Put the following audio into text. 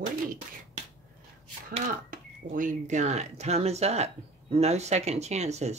Week. Pop. We've got time is up. No second chances.